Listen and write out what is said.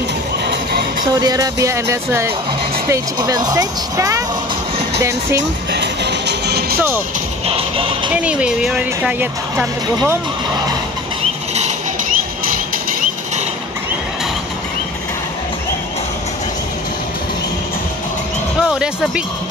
Saudi Arabia, and there's a stage, event stage there, dancing. So anyway, we already tired, time to go home. Oh, there's a big